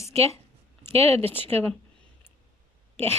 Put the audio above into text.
Gel. Gel hadi çıkalım. Gel.